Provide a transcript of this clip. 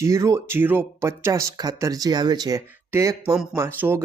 0-0-50 ખાતર જે આવે છે તે એક પંપમાં 100.